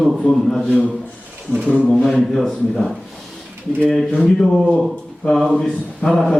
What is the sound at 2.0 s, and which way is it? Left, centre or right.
Speech, centre.